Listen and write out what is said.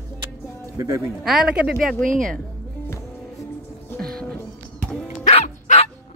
Beber aguinha. Ah, ela quer beber aguinha.